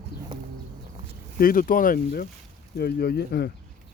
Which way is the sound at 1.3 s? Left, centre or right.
Left.